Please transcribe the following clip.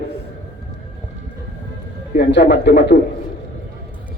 यांच्या माध्यमातून.